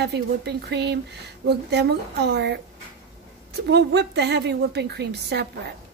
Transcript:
Heavy whipping cream. We'll whip the heavy whipping cream separate.